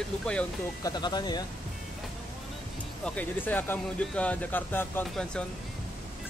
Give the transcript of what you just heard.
Lupa ya untuk kata-katanya ya. Oke, jadi saya akan menuju ke Jakarta Convention.